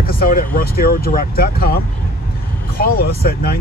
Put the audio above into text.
Check us out at rustarrowdirect.com. Call us at 9.